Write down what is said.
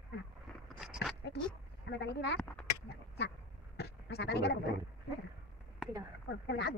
কি আমার বানিয়ে দিবা।